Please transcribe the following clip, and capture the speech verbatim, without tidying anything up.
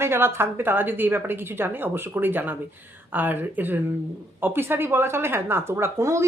যারা থাকবে তারা যদি এই ব্যাপারে কিছু জানে অবশ্য করেই জানাবে। আর অফিসারই বলা চলে, হ্যাঁ না তোমরা কোনো।